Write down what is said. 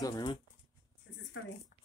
This is for me.